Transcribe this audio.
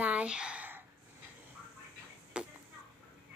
Nei.